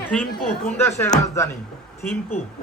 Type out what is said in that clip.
থিম্পু কোন দেশের রাজধানী? থিম্পু।